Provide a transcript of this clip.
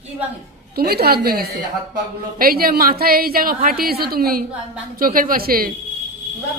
তুমি তো হাত ভেঙেছো। হাত পা গুলো। এই যে মাথায় এই জায়গা ফাটিয়েছো তুমি, চোখের পাশে।